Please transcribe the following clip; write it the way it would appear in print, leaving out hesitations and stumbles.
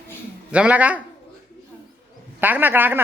जमला का? टाक ना, टाक ना.